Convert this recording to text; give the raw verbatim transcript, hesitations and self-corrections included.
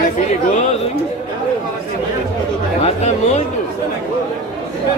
É perigoso, hein? Mata muito.